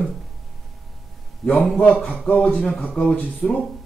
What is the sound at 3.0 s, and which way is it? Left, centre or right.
Speech, left.